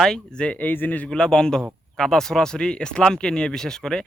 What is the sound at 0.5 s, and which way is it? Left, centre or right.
Speech, left.